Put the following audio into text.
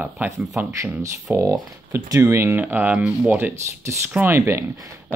Python functions for doing what it's describing.